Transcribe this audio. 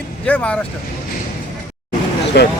Jai Maharashtra.